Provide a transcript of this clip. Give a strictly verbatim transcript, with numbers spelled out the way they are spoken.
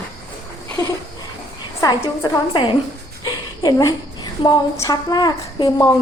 สายจูงสะท้อนแสง เห็นไหมมองชัดมากคือมอง